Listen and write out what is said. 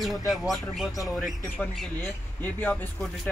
होता है वाटर बोतल और एक टिप्पन के लिए, ये भी आप इसको।